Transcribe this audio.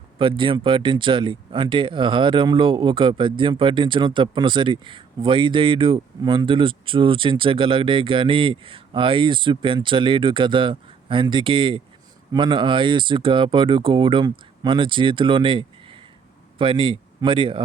పథ్యం పాటించాలి. అంటే ఆహారంలో ఒక పథ్యం పాటించడం తప్పనిసరి. వైద్యుడు మందులు సూచించగలడే కానీ ఆయుస్సు పెంచలేడు కదా. అందుకే మన ఆయుస్సు కాపాడుకోవడం మన చేతిలోనే పని. మరి.